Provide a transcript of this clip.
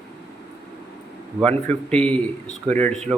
150 square యార్డ్స్లో.